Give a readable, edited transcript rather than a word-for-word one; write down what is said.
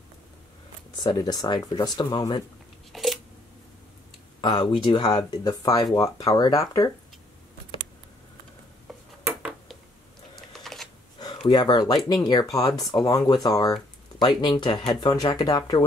Set it aside for just a moment. We do have the 5-watt power adapter. We have our Lightning EarPods along with our Lightning to headphone jack adapter,